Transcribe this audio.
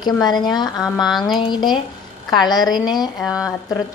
ശരിക്കും പറഞ്ഞാൽ ആ മാങ്ങയുടെ കളറിന് അത്ര.